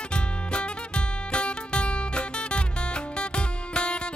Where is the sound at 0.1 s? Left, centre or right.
Left.